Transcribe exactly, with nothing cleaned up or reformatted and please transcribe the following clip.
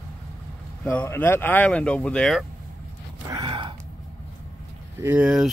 Now, and that island over there is